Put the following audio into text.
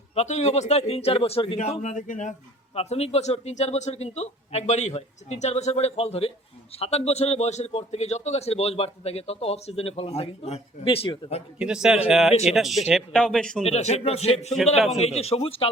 প্রাথমিক অবস্থায় 3-4 বছর কিন্তু, প্রাথমিক বছর 3-4 বছর কিন্তু একবারই হয়, 3-4 বছর পরে ফল ধরে। 7-8 বছরের বয়সের পর থেকে যত গাছের বয়স বাড়তে থাকে তত অফ সিজনে ফলনটা কিন্তু বেশি হতে থাকে। কিন্তু স্যার, এটা শেপটাও বেশ সুন্দর। এটা শেপ সুন্দর এবং এই যে সবুজ।